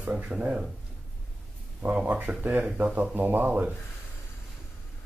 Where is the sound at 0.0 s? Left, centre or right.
Centre.